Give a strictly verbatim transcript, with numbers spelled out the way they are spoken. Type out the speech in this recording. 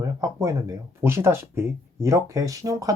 확보했는데요. 보시다시피 이렇게 신용카드